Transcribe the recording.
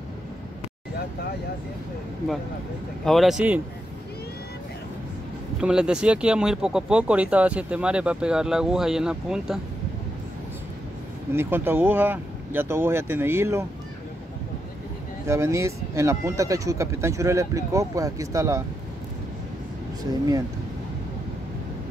Ya está, ya siempre. Va. Ahora sí. Como les decía, aquí vamos a ir poco a poco. Ahorita va Siete Mares, va a pegar la aguja ahí en la punta. Venís con tu aguja, ya tu aguja ya tiene hilo. Ya venís en la punta que el Capitán Churel le explicó, pues aquí está la procedimiento.